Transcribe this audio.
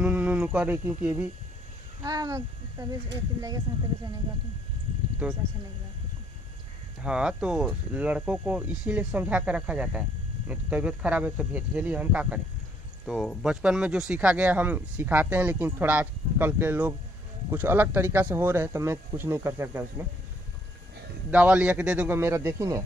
नुनू नुनू कर रही क्योंकि ये भी हाँ, तबीयत लड़का संग तबीयत नहीं करती। तो अच्छा नहीं लगा। हाँ, तो लड़कों को इसीलिए समझा कर रखा जाता है, नहीं तो तबीयत खराब है तो भेज झेलिए, हम क्या करें। तो बचपन में जो सीखा गया हम सिखाते हैं, लेकिन थोड़ा आजकल के लोग कुछ अलग तरीका से हो रहे हैं, तो मैं कुछ नहीं कर सकता उसमें। दवा लिया के दे दूंगा, मेरा देखी ना।